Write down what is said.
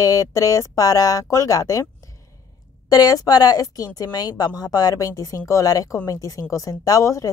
3 para Colgate. 3 para Skintimate, vamos a pagar $25 con 25 centavos.